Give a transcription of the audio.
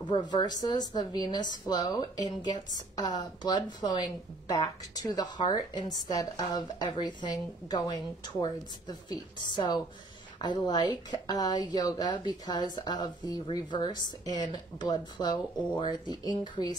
Reverses the venous flow and gets blood flowing back to the heart instead of everything going towards the feet. So I like yoga because of the reverse in blood flow or the increase.